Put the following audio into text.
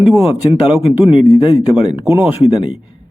দিব ভাবছেন, তারাও কিন্তু নির্দ্বিধায় দিতে পারেন, কোনো অসুবিধা নেই।